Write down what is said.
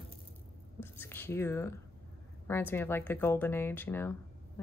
This is cute. Reminds me of like the golden age, you know?